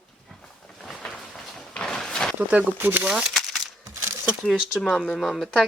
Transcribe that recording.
Do tego pudła. Co tu jeszcze mamy? Mamy